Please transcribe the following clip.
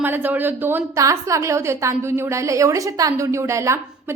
मला जवळजवळ 2 तास लागले होते तांदूळ निवडायला, एवढेसे तांदूळ निवडायला. मग.